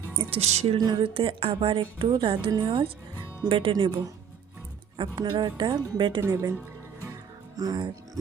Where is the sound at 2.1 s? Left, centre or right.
Right.